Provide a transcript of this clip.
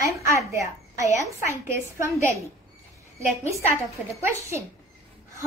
I'm Aadya, a young scientist from Delhi. Let me start off with a question.